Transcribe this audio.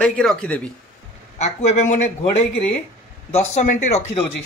ଘୋଡ଼େଇକି ରଖିଦେବି ଆକୁ। ଏବେ ମୁଁ ଘୋଡ଼େଇକିରି 10 ମିନିଟ୍ ରଖିଦେଉଛି।